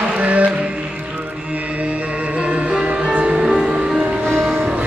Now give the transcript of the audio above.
Very good year.